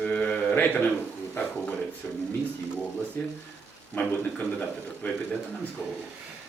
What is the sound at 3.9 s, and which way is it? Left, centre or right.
A man's voice, left.